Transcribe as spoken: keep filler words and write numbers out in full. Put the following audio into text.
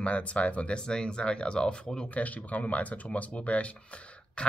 Meine Zweifel. Und deswegen sage ich also auch Frodo Cash, die Programm Nummer eins mit Thomas Uhrberg, kann